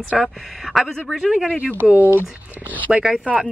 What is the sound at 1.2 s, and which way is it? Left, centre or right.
Speech, centre.